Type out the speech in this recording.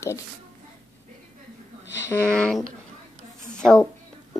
And so.